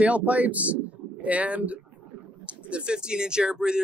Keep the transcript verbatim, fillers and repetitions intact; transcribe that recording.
Tailpipes and the fifteen inch air breather.